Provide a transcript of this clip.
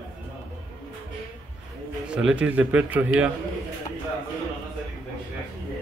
So let is the petrol here.